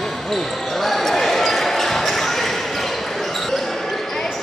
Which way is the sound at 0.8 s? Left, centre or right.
Centre.